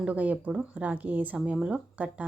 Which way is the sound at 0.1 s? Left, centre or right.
Right.